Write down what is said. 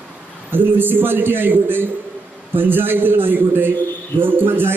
അത് മുനിസിപ്പാലിറ്റി ആയിക്കോട്ടെ, പഞ്ചായത്തുകളായിക്കോട്ടെ, ബ്ലോക്ക് പഞ്ചായത്ത്.